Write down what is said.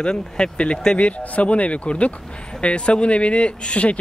Hep birlikte bir sabun evi kurduk. Sabun evini şu şekilde.